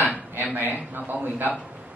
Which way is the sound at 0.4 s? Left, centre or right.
Right.